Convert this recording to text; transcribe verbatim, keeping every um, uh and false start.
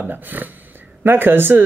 了。那可是。